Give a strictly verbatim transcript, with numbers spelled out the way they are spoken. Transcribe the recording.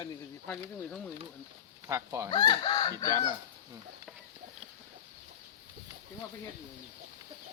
อันนี้ก็สิพักอยู่ทั้งมือทั้งมืออยู่อัน พักผ่อนฉีดยามา ถึงว่าไปเฮ็ดอยู่นี่